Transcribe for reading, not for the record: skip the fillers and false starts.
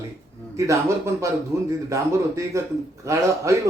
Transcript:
ती डांबर पण फार धुवून, ती डांबर होती का काळं ऑइल.